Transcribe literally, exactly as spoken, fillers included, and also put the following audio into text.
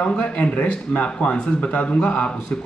And rest मैं आपको answers बता दूंगा, आप उसे।